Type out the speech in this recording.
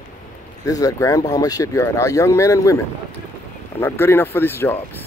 This is at Grand Bahama Shipyard. Our young men and women are not good enough for these jobs.